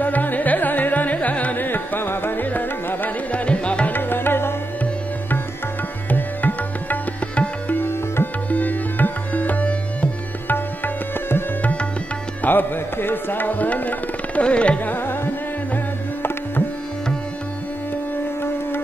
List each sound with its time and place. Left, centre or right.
0.0 s carnatic music: left
3.9 s music: left
6.0 s music: left
7.8 s music: left
8.5 s music: left
11.6 s music: centre
12.4 s tabla: left; by 14.8 s centre
14.9 s music: left
15.7 s tabla: left